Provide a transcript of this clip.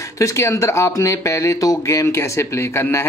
तो इसके अंदर आपने पहले तो गेम कैसे प्ले करना है।